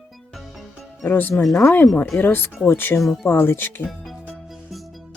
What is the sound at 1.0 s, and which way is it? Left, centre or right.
Speech, left.